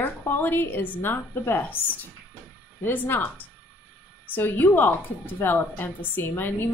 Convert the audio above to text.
Air quality is not the best. It is not. So you all could develop emphysema, and you